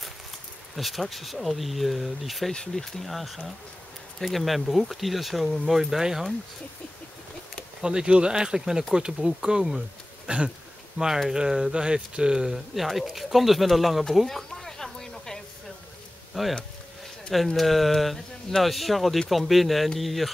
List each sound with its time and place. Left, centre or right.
0.7 s speech: centre
7.8 s speech: right
10.2 s a sound: right
11.0 s speech: right
11.3 s speech: centre
12.8 s speech: centre
14.2 s a sound: centre
16.3 s speech: centre
17.6 s speech: centre